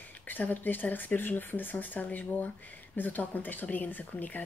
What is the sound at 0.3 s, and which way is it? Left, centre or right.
Speech, left.